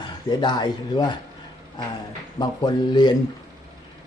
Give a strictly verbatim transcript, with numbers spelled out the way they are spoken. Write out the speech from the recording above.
เสียดายหรือว่า บางคนเรียน